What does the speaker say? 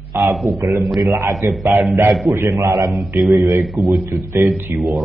Aku gelem nglilakake bandaku sing larang dhewe yaiku wujude jiwa.